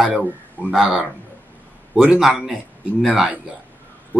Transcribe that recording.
കാലവും ഉണ്ടാകാറുണ്ട്. ഒരു നടന് ഇന്ന നായിക.